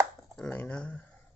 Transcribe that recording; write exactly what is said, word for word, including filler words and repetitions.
Cái này nó.